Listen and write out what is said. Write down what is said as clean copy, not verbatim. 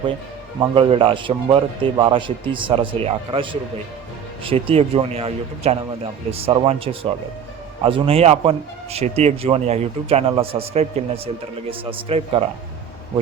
रुपये. मंगळवेढा 100 ते 1230, सरासरी 1100 रुपये. शेती एक जीवन या यूट्यूब चॅनलमध्ये आपले सर्वांचे स्वागत. अजूनही आपण शेती एक जीवन या यूट्यूब चॅनलला सबस्क्राईब केले नसेल तर लगेच सबस्क्राईब करा. व.